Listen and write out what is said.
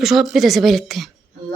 সব দিতেছে বাইরেতে।